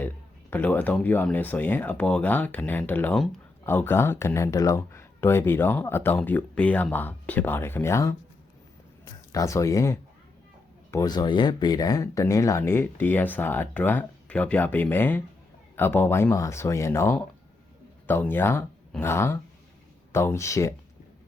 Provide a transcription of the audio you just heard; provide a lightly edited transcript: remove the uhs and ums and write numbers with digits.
ဘယ်လိုအသုံးပြုရမလဲဆိုရင်အပေါ်ကဂဏန်းတစ်လုံးအောက်ကဂဏန်းတစ်လုံးတွဲပြီးတော့အသုံးပြုပေးရမှာဖြစ်ပါတယ်ခင်ဗျာ။ဒါဆိုရင်ဘိုးစော်ရဲ့ပေတံတနင်္လာနေ့တရက်စာအတွက်ပြောပြပေးမယ်။အပေါ်ပိုင်းမှာဆိုရင်တော့3 5 3 8။